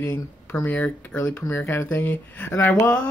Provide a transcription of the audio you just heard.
Premiere, early premiere kind of thingy, and I won!